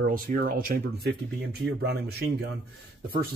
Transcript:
Barrels here, all chambered in 50 BMG or Browning machine gun. The first